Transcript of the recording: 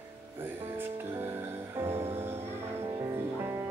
Efter.